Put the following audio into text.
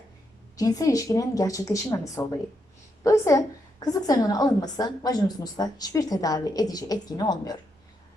Cinsel ilişkinin gerçekleşememesi olayı. Dolayısıyla kızlık zarının alınması vajinismusta hiçbir tedavi edici etkeni olmuyor.